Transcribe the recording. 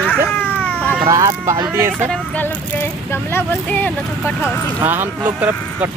परात बाल्टी ये सब गमला बोलते हैं ना तो कठौती। हाँ, हम लोग तरफ।